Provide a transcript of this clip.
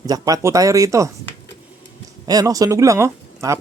Jackpot po tayo rito. Ayan oh, sunog lang oh.